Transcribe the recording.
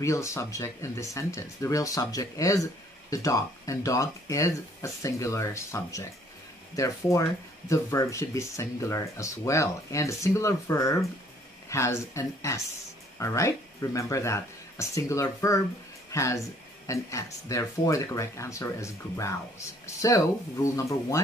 Real subject in this sentence? The real subject is the dog, and dog is a singular subject. Therefore, the verb should be singular as well. And a singular verb has an S. All right? Remember that. A singular verb has an S. Therefore, the correct answer is growls. So, rule number one.